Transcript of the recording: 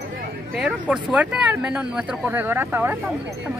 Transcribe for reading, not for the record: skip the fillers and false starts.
Pero por suerte, al menos nuestro corredor hasta ahora estamos.